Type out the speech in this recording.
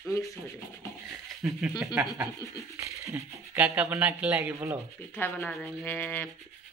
Mix हो जाएगा। क्या क्या बना के लाएगी बोलो? पीठा बना देंगे।